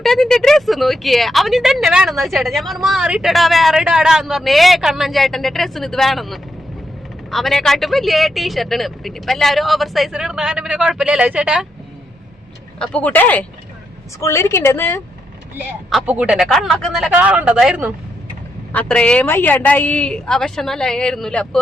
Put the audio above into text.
നിന്റെ ഡ്രസ് നോക്കിയേ, അവന് തന്നെ വേണമെന്നാ ചേട്ടാ. ഞാൻ പറഞ്ഞു മാറിയിട്ടടാ വേറെ ഇടാടാ എന്ന് പറഞ്ഞേ. കണ്ണൻ ചേട്ടന്റെ ഡ്രസ്സിന് ഇത് വേണമെന്ന്. അവനെക്കാട്ടും വലിയ ടീഷർട്ടാണ്. പിന്നെ ഇപ്പൊ എല്ലാവരും ഓവർ സൈസിൽ ഇടുന്ന കാരണം പിന്നെ കുഴപ്പമില്ലല്ലോ ചേട്ടാ. അപ്പുകൂട്ടെ സ്കൂളിൽ ഇരിക്കണ്ടെന്ന്. അപ്പുകൂട്ടന്റെ കണ്ണൊക്കെ ഇന്നലെ കാണണ്ടതായിരുന്നു. അത്രയും വയ്യാണ്ടായി അവശനിലയായിരുന്നു. അപ്പൊ.